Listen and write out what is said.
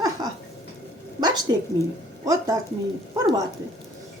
Ха-ха. Бачите, як вмію? Отак вмію. Порвати.